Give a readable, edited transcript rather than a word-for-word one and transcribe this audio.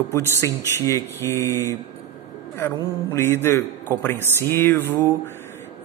Eu pude sentir que era um líder compreensivo.